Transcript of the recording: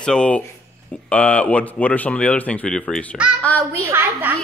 So, what are some of the other things we do for Easter? We hide.